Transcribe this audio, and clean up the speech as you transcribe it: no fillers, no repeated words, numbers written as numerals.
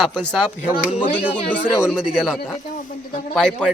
आपण साप ह्या होलमधून निघून दुसऱ्या होलमध्ये गेला होता. पाय.